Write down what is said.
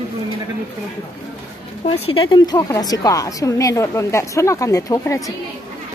ꯑꯣ, ꯁꯤꯗ ꯑꯗꯨꯝ ꯊꯣꯛꯈ꯭ꯔꯁꯤꯀꯣ, ꯁꯨꯝ ꯃꯦꯟ ꯔꯣꯗ ꯂꯣꯝꯗ ꯁꯣꯝ ꯅꯥꯀꯟꯗ ꯊꯣꯛꯈ꯭ꯔꯁꯤ꯫